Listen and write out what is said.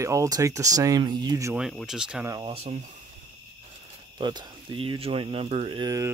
They all take the same U-joint, which is kind of awesome. But the U-joint number is